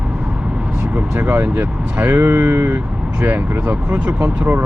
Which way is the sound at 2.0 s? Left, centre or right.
Right.